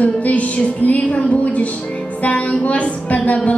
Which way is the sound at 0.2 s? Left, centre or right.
Left.